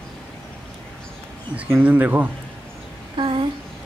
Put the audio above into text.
इसकी इंजन देखो। कहाँ है?